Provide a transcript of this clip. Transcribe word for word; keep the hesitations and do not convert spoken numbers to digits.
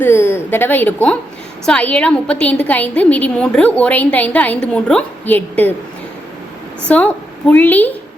தடவை இருக்கும். ஸோ ஐஏழா முப்பத்தி ஐந்துக்கு ஐந்து, மீதி மூன்று, ஓர் ஐந்து ஐந்து, ஐந்து மூன்று எட்டு. ஸோ புள்ளி.